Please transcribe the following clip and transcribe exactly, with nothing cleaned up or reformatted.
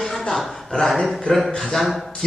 하다라는 그런 가장.